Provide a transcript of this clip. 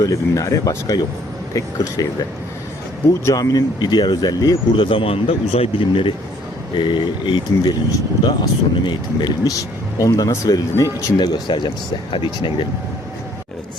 Böyle bir minare başka yok. Tek Kırşehir'de. Bu caminin bir diğer özelliği, burada zamanında uzay bilimleri eğitim verilmiş burada. Astronomi eğitim verilmiş. Onda nasıl verildiğini içinde göstereceğim size. Hadi içine gidelim. Evet.